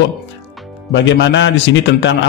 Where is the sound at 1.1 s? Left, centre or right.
Left.